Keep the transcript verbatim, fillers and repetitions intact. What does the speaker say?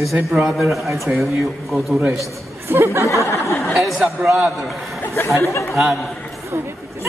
As a brother, I tell you, go to rest. As a brother, I, I'm.